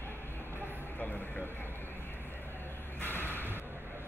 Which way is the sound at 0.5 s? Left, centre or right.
Left.